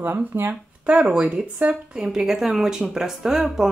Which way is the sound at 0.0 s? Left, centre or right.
Right.